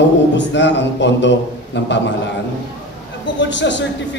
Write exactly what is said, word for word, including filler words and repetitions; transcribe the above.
Nauubos na ang pondo ng pamahalaan? Bukod sa certification,